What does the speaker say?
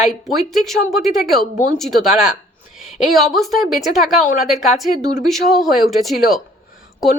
তাই পৈতৃক সম্পত্তি থেকেও বঞ্চিত তারা। এই অবস্থায় বেঁচে থাকা ওনাদের কাছে দুর্বিষহ হয়ে উঠেছিল। কোনো।